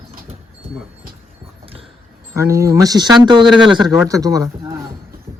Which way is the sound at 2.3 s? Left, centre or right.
Centre.